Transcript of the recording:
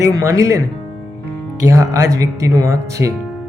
એવું માની લે ને કે હા, આ જ વ્યક્તિનો વાંક છે.